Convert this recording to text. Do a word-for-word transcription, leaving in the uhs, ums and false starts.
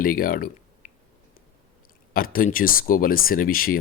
అర్థం చేసుకోవలసిన విషయం.